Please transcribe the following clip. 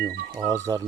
Ağızlarını.